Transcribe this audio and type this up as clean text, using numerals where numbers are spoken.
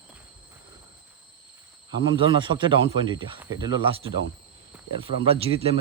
হাম্মাম ঝর্ণার সবচেয়ে ডাউন পয়েন্ট এটা, এটা হলো লাস্ট ডাউন। এরপর আমরা জিরিত।